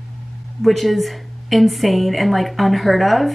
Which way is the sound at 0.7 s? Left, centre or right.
Centre.